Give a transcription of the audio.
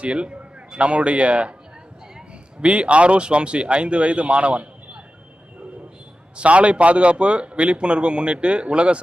நம்மளுடைய we Aarush Vamsi 5 வயது மாணவன் சாலை பாதுகாப்பு விழிப்புணர்வு முன்னிட்டு உலக